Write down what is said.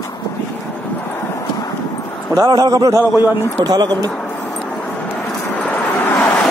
उठा लो, उठा लो कपड़े, उठा लो, कोई बात नहीं, उठा लो कपड़े।